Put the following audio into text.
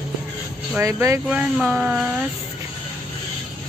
Bye-bye, Grand Mosque.